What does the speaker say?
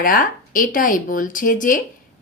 এটাই বলছে যে।